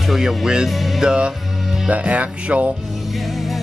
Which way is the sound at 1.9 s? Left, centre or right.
Right.